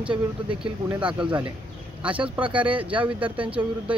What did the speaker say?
विरुद्ध देखील गुन्हे दाखल झाले. अशाच प्रकारे ज्या विद्यार्थ्यांच्या विरुद्ध